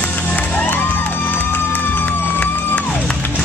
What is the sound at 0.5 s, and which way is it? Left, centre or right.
Music, left.